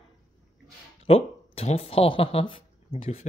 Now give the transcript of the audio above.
Oh, don't fall off, doofus.